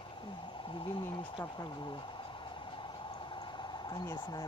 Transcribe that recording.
Любимые места прогулок. Конец ноября.